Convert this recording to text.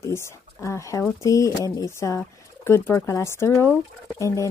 Is healthy and it's good for cholesterol. And then